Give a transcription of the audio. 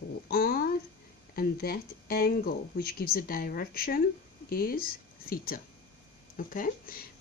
Or R, and that angle which gives a direction is theta. Okay?